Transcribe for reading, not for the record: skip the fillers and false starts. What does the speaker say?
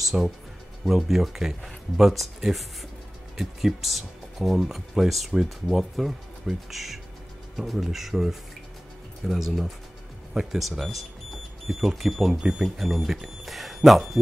So we'll be okay. But if it keeps on a place with water, which not really sure if it has enough, like this it has, it will keep on beeping and on beeping. Now,